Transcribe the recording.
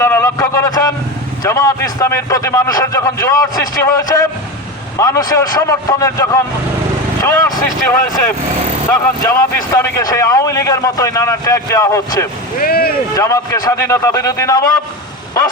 আপনারা লক্ষ্য করেছেন, জামাত ইসলামীর প্রতি মানুষের যখন জোয়ার সৃষ্টি হয়েছে, মানুষের সমর্থনের যখন জোয়ার সৃষ্টি হয়েছে, তখন জামাত ইসলামীকে সেই আওয়ামী লীগের মতোই নানা ট্যাগ দেওয়া হচ্ছে। জামাতকে স্বাধীনতা বিরোধী নামক।